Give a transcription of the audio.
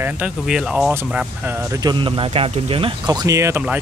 ទៅគឺវាល្អសម្រាប់រថយន្តដំណើរការរថយន្តយើងណាខុសគ្នាតម្លៃ។